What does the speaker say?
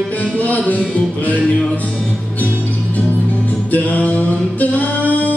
Как ладанку пронес. Там, там.